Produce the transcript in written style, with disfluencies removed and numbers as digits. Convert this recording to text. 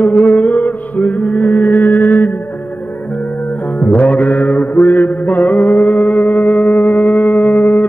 Sing what everybody.